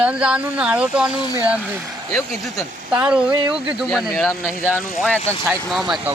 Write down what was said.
જવાનું નાળોટવાનું મેળામ જઈને. એવું કીધું તને? તારું હવે એવું કીધું મને. મેળામાં નહીં જવાનું, ઓય તને સાઈડમાં ઓમાય કહું.